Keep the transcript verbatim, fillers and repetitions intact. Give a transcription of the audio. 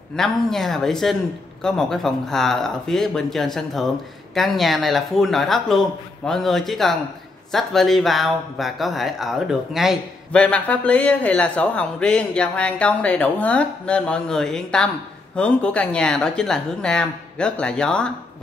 Năm nhà vệ sinh, có một cái phòng thờ ở phía bên trên sân thượng. Căn nhà này là full nội thất luôn, mọi người chỉ cần xách vali vào và có thể ở được ngay. Về mặt pháp lý thì là sổ hồng riêng và hoàn công đầy đủ hết nên mọi người yên tâm. Hướng của căn nhà đó chính là hướng Nam, rất là gió.